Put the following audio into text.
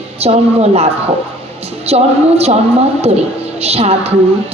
জন্ম লাভ হোক। জন্ম জন্মান্তরে সাধু।